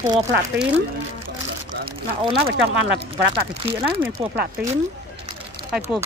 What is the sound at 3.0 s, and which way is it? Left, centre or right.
Speech, right.